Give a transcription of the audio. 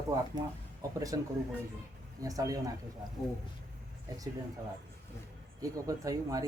તો આંખમાં ઓપરેશન કરવું પડ્યું છે. અહીંયા સળિયો નાખ્યો છે. એક્સિડન્ટ થવાથી એક વખત થયું મારી.